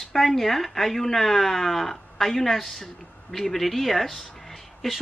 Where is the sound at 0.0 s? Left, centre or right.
Centre.